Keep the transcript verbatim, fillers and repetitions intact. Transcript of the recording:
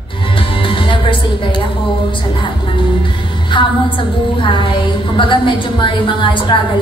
Never say die ako sa lahat ng hamon sa buhay. Kumbaga medyo may mga struggle.